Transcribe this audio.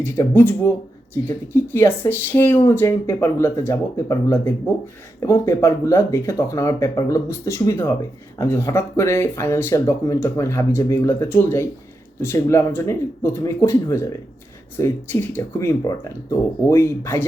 চিঠিটা বুঝবো, চিঠিটাতে কী কী আছে সেই অনুযায়ী আমি পেপারগুলোতে যাব, পেপারগুলো দেখব এবং পেপারগুলো দেখে তখন আমার পেপারগুলো বুঝতে সুবিধা হবে। আমি যদি হঠাৎ করে ফাইন্যান্সিয়াল ডকুমেন্ট টকুমেন্ট হাবি জাবি এগুলোতে চলে যাই, তো সেগুলো আমার জন্য প্রথমেই কঠিন হয়ে যাবে। সো এই চিঠিটা খুবই ইম্পর্ট্যান্ট। তো ওই ভাইজান।